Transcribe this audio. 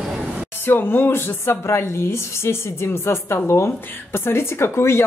Все, мы уже собрались, все сидим за столом. Посмотрите, какую я